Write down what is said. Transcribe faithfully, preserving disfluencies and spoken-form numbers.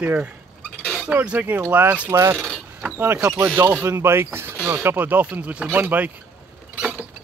Here. So we're just taking a last lap on a couple of dolphin bikes, no, a couple of dolphins, which is one bike.